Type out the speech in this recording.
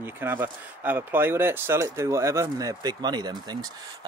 You can have a play with it, sell it, do whatever, and they're big money, them things.